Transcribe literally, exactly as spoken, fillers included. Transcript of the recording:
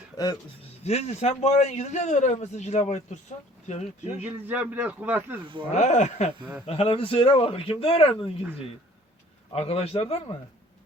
Ee, Teyze sen bu ara İngilizce de öğrenmişsin Jilabayt Dursun. Tiyaş- İngilizcem biraz kuvvetlidir bu arada. Ha. Hele bir söyle bakayım. Kimde öğrendin İngilizceyi? Arkadaşlardan mı?